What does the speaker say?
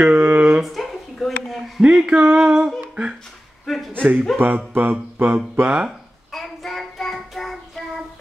Stick if you go in there. Nico! Say ba ba ba ba.